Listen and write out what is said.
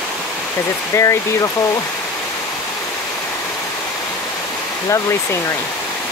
because it's very beautiful. Lovely scenery.